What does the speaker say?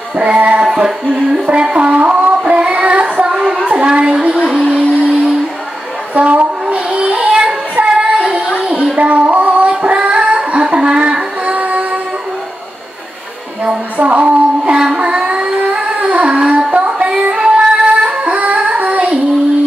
ព្រះពុទ្ធព្រះធម៌ព្រះសង្ឃថ្លៃ សូមមានសេរីដោយប្រាថ្នា ខ្ញុំសូមខមាទោសទាំងឡាយ។